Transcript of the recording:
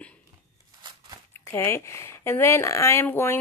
Okay, and then I am going